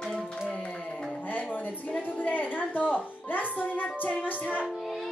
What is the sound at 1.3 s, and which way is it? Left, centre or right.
A woman's voice, left.